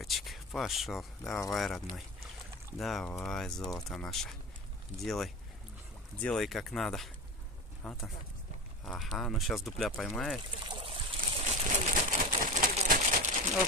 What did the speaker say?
Пошел. Давай, родной. Давай, золото наше. Делай. Делай как надо. Вот он. Ага, ну сейчас дупля поймает. Ну,